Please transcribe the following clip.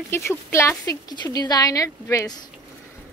কিছু ক্লাসিক কিছু ডিজাইনের ড্রেস।